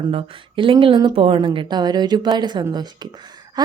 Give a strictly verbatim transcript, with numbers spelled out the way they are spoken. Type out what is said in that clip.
ഇല്ലെങ്കിൽ ഒന്ന് പോകണം കേട്ടോ, അവരൊരുപാട് സന്തോഷിക്കും.